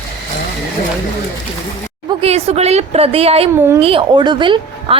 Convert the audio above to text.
കേസുകളിൽ പ്രതിയായി മുങ്ങി ഒടുവിൽ.